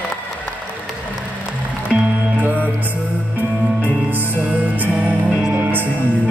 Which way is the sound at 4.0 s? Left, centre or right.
Right.